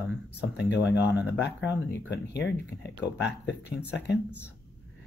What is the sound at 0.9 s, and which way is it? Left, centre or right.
Speech, left.